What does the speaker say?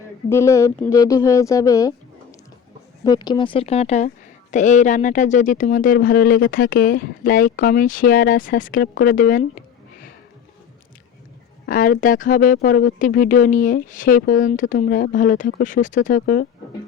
দিলে রেডি হয়ে যাবে ভেটকি মাছের কাঁটা। তো এই রান্নাটা যদি তোমাদের ভালো লেগে থাকে like, comment, share আর সাবস্ক্রাইব করে দেবেন। আর দেখা হবে পরবর্তী ভিডিও নিয়ে। সেই পর্যন্ত তোমরা ভালো থাকো, সুস্থ থাকো।